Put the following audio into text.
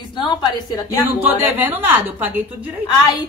Não apareceram até agora. E não tô devendo nada, eu paguei tudo direitinho. Aí